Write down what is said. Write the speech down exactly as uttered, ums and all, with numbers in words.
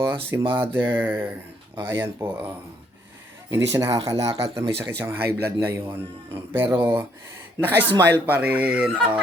Si Mother. Oh, ayan po. Oh. Hindi siya nakakalakad, may sakit siyang high blood ngayon. Mm, Pero naka-smile pa rin. Oh.